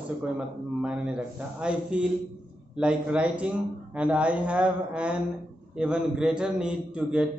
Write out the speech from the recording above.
उससे कोई मायने नहीं रखता। I feel like writing and I have an even greater need to get.